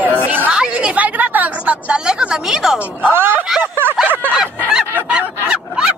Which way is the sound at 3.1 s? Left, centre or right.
Right.